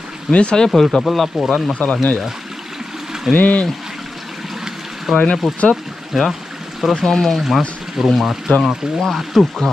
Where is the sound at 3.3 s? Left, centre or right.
Left.